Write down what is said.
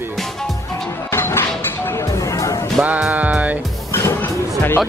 Bye.